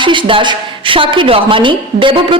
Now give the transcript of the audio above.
Ashis Das, Shakir Rahmani, Debabrata.